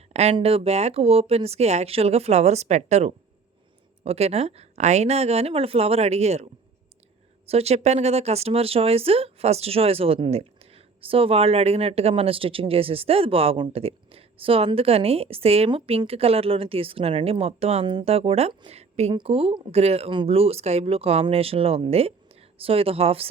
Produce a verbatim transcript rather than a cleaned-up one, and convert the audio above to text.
And back ఓపెన్స్కి యాక్చువల్గా flowers పెట్టరు, ఓకేనా? అయినా కానీ వాళ్ళు ఫ్లవర్ అడిగారు. సో చెప్పాను కదా, customer choice first choice అవుతుంది. సో వాళ్ళు అడిగినట్టుగా మనం స్టిచ్చింగ్ చేసిస్తే అది బాగుంటుంది. సో అందుకని సేమ్ పింక్ కలర్లోనే తీసుకున్నానండి. మొత్తం అంతా కూడా pink, grey, blue, sky blue కాంబినేషన్లో ఉంది. సో ఇది హాఫ్.